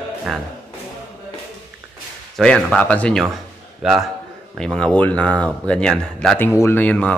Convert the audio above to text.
Ayan. So ayan, mapapansin nyo, diba? May mga wall na ganyan. Dating wall na yun mga